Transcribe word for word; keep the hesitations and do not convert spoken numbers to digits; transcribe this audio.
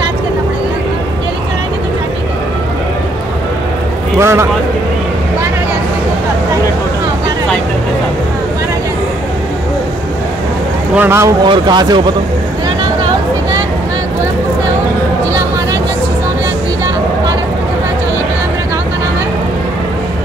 Charge करना पड़ेगा। Daily चलाएंगे तो चार्जिंग। तुम्हारा नाम? बारह हज़ार रुपये टोटल। हाँ, बारह साइकिल के साथ। बारह हज़ार। तुम्हारा नाम और कहाँ से हो पता? मेरा नाम राहुल सिंह है, मैं गोरखपुर से हूँ, जिला महाराजगंज, सिसौनिया, गीडा, चौधरी मेरा गांव का नाम है।